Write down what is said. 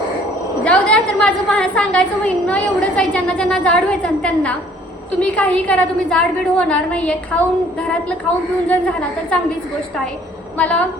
जाऊ द्या. तर माझं सांगायचं म्हणणं एवढंच आहे, ज्यांना ज्यांना जाड व्हायचं ना त्यांना तुम्ही काही करा, तुम्ही जाडबीड होणार नाही आहे. खाऊन घरातलं खाऊन पिऊन जर झाला तर चांगलीच गोष्ट आहे. मला.